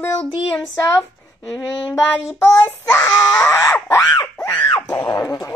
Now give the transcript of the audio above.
Lil D himself. Body boy.